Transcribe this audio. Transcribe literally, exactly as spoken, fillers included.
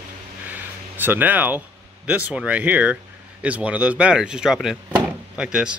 So now, this one right here is one of those batteries. Just drop it in like this.